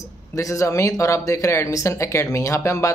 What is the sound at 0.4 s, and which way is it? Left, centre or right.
Speech, left.